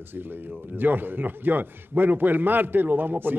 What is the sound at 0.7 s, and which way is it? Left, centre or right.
A man's voice, right.